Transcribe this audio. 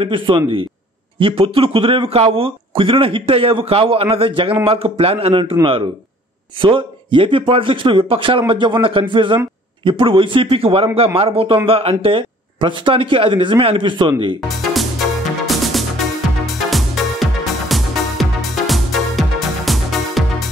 అనిపిస్తోంది. ఈ పొత్తులు కుదిరేవి కావు, కుదిరిన హిట్ అయ్యేవి కావు అన్నదే జగన్ మార్క్ ప్లాన్ అని అంటున్నారు. సో ఏపీ పాలిటిక్స్లో విపక్షాల మధ్య ఉన్న కన్ఫ్యూజన్ ఇప్పుడు వైసీపీకి వరంగా మారబోతోందా అంటే ప్రస్తుతానికి అది నిజమే అనిపిస్తోంది.